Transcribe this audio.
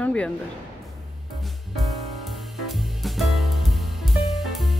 भी अंदर।